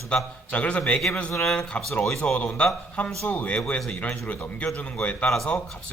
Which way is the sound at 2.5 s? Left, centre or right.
Left.